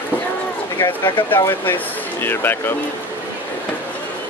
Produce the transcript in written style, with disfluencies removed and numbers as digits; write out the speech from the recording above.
Hey guys, back up that way, please. You need to back up.